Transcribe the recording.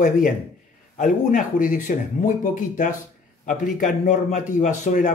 Pues bien, algunas jurisdicciones, muy poquitas, aplican normativas sobre la